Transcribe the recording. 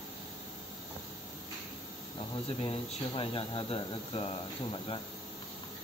然后这边切换一下它的那个正反端。